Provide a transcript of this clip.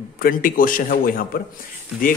20 question है वो यहाँ पर दिए।